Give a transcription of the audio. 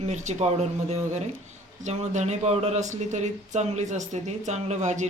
मिरची पावडरमध्ये वगैरे. त्याच्यामुळे धणे पावडर असली तरी चांगलीच असते ती, चांगलं भाजी.